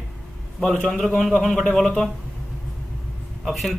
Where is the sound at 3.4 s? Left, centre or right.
Centre.